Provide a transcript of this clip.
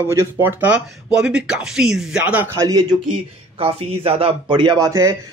वो जो स्पॉट था वो अभी भी काफी ज्यादा खाली है, जो कि काफी ज्यादा बढ़िया बात है।